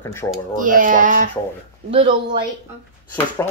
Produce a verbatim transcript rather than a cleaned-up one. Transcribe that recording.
Controller or an Xbox Yeah. controller. Little light. So it's probably